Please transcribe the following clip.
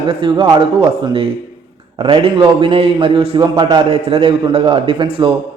అగ్రెసివ్గా ఆడుతూ వస్తుంది. రైడింగ్లో వినయ్ మరియు శివం పటారే చెలరేగుతుండగా డిఫెన్స్లో